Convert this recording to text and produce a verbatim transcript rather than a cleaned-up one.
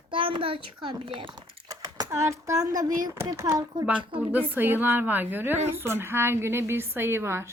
Da çıkabilir. Alttan da büyük bir parkur Bak, burada çıkabilir. Sayılar var, görüyor musun? Her güne bir sayı var.